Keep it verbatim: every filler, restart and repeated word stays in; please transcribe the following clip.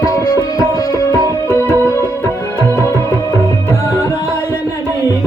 Narayana.